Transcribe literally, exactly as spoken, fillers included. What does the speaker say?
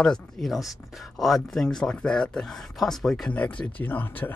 Of, you know, odd things like that that possibly connected, you know, to.